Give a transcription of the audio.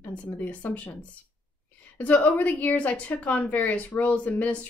and some of the assumptions. And so over the years, I took on various roles in ministry.